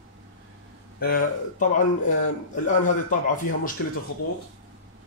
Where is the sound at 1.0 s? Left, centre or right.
Left.